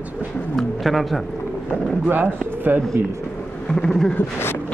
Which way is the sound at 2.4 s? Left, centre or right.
Right.